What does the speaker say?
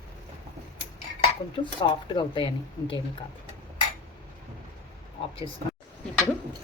కొంచెం సాఫ్ట్గా అవుతాయని, ఇంకేమీ కాదు. ఆఫ్ చేసుకో. ఇప్పుడు.